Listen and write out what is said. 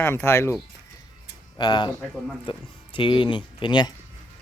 ามถ่ายรูป ต้นไผต้นมัน ถือนี่เป็นไง